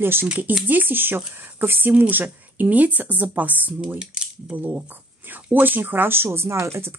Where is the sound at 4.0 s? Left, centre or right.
Centre.